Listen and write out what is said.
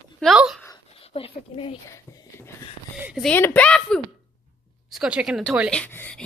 No? What a freaking egg. Is he in the bathroom? Let's go check in the toilet.